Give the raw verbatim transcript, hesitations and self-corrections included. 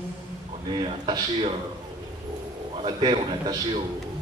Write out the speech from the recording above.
On est attaché euh, à la terre, on est attaché au,